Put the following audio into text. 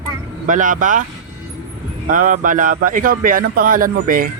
Balaba? Ah, Balaba. Ikaw, be, anong pangalan mo, be?